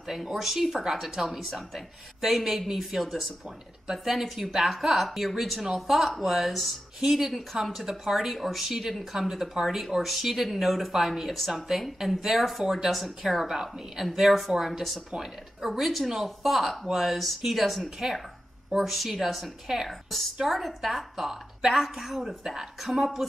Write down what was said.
Or she forgot to tell me something. They made me feel disappointed. But then if you back up, the original thought was he didn't come to the party, or she didn't come to the party, or she didn't notify me of something, and therefore doesn't care about me, and therefore I'm disappointed. Original thought was he doesn't care or she doesn't care. Start at that thought, back out of that, come up with